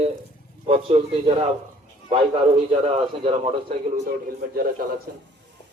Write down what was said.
পথ চলতে যারা বাইক আরোহী যারা আছেন, যারা motorcycle without helmet যারা চালাচ্ছেন।